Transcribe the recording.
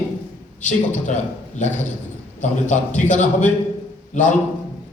সেই কথাটা লেখা যাবে না। তাহলে তার ঠিকানা হবে লাল।